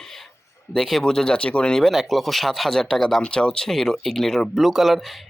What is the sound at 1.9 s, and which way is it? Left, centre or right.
Speech, centre.